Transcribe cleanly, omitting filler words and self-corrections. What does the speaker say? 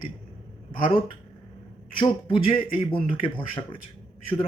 ভারত চোখ বুজে এই বন্ধুকে ভরসা করেছে। সুতরাং।